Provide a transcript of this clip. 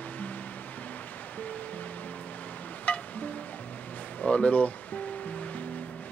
Our little